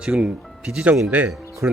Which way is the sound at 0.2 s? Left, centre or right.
Centre.